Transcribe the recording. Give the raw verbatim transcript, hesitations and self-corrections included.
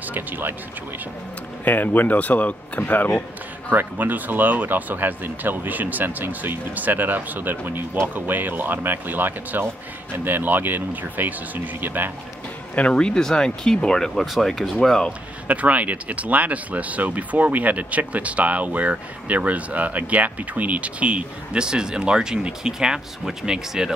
Sketchy light situation. And Windows Hello compatible? Correct. Windows Hello. It also has the IntelliVision sensing, so you can set it up so that when you walk away, it'll automatically lock itself and then log it in with your face as soon as you get back. And a redesigned keyboard, it looks like, as well. That's right. It's, it's latticeless, so before we had a chiclet style where there was a, a gap between each key. This is enlarging the keycaps, which makes it a